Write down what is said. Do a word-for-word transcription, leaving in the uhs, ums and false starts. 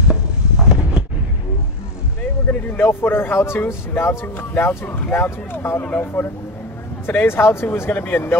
Today we're gonna do no footer how-tos, now to, now to, now to, how to no footer. Today's how-to is gonna be a no.